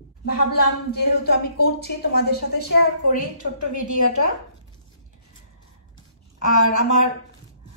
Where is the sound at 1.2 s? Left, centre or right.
Left.